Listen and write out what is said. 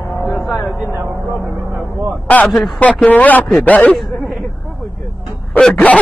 I was saying I didn't have a problem, it felt quiet. Absolute fucking rapid, that is. Isn't it? It's probably good. For a